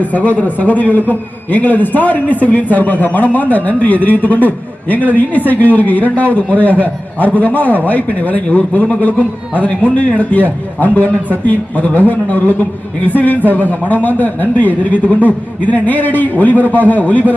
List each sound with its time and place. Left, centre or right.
0.0 s a man's voice: left